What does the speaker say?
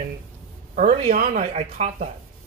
early on, I caught that.